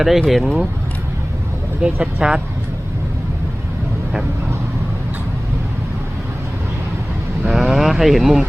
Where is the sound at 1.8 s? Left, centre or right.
Centre.